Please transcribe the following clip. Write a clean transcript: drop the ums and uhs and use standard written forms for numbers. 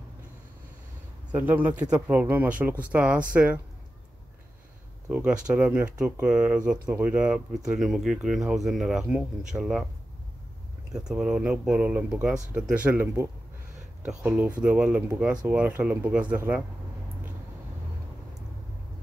জানলাম না কিতা প্রবলেম, আসলে কুস্তা আছে। তো গাছটারে আমি একটু যত্ন কইরা ভিতরে নিমুগি, গ্রিন হাউসে রাখমু ইনশাল্লাহ। দেখতে পারো অনেক বড় লেম্বু গাছ, এটা দেশের লেম্বু, এটা খলুফ দেওয়ার লেম্বু গাছ। ও আর একটা লেম্বু গাছ দেখরা।